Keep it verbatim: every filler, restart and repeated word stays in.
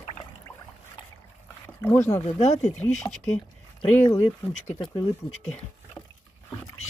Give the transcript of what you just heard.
Можна додати трішечки прилипучки, такої липучки.